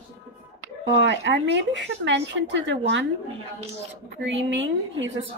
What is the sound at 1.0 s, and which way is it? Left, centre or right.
Speech, right.